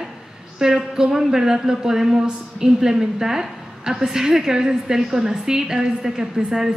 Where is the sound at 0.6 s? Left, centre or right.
Centre.